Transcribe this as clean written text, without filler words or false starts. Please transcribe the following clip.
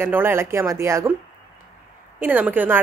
സെക്കൻഡോളം ഇളക്കിയാൽ മതിയാകും. ഇനി നമുക്കിതൊന്ന്